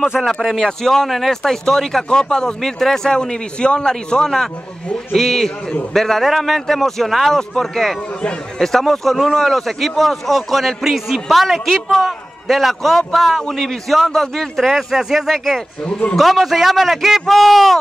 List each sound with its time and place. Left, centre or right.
0.2 s speech: centre
14.7 s speech: centre
15.3 s speech: centre
15.8 s a man's voice: left
16.2 s speech: centre